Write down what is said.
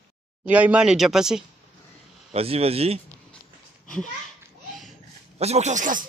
Gaïma, elle est déjà passée. Vas-y, vas-y. Vas-y, mon cœur se casse.